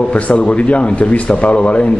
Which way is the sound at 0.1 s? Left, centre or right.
Left.